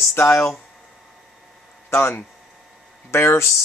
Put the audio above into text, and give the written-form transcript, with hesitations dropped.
Style. Done. Bears.